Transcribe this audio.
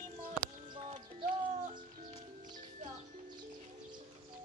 もりんごぶどう。